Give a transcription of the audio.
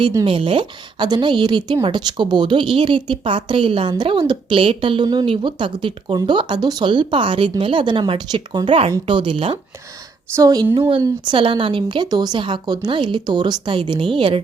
ಮೇಲೆ ಅದನ್ನು ಈ ರೀತಿ ಮಡಚ್ಕೋಬೋದು. ಈ ರೀತಿ ಪಾತ್ರೆ ಇಲ್ಲ ಅಂದರೆ ಒಂದು ಪ್ಲೇಟಲ್ಲೂ ನೀವು ತೆಗೆದಿಟ್ಕೊಂಡು ಅದು ಸ್ವಲ್ಪ ಆರಿದ ಮೇಲೆ ಅದನ್ನು ಮಡಚಿಟ್ಕೊಂಡ್ರೆ ಅಂಟೋದಿಲ್ಲ. ಸೊ ಇನ್ನೂ ಒಂದು ಸಲ ನಾನು ನಿಮಗೆ ದೋಸೆ ಹಾಕೋದನ್ನ ಇಲ್ಲಿ ತೋರಿಸ್ತಾ ಇದ್ದೀನಿ. ಎರಡು.